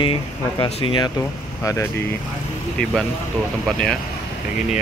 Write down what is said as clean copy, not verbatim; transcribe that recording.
Ini lokasinya tuh ada di Tiban tuh tempatnya kayak gini ya.